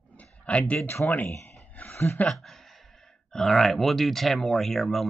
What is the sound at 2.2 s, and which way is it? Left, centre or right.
Speech, centre.